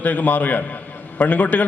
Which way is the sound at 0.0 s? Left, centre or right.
Left.